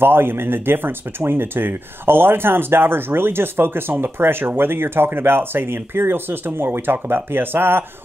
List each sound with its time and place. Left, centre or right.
0.0 s speech: right